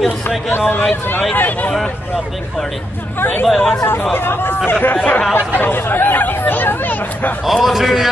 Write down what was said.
Sink in all night tonight, tomorrow, for a big party. Anybody wants to come. At our house, it's always All Junior.